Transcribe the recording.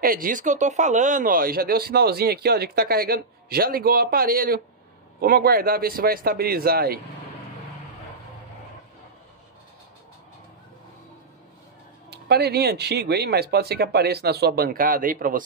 É disso que eu tô falando, ó. E já deu um sinalzinho aqui, ó, de que tá carregando. Já ligou o aparelho. Vamos aguardar ver se vai estabilizar aí. Aparelhinho antigo aí, mas pode ser que apareça na sua bancada aí pra você.